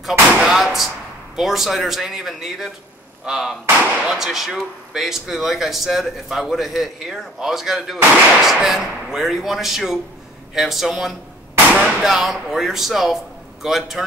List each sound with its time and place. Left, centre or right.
0.4 s speech: centre
11.5 s a sound: centre
12.0 s speech: centre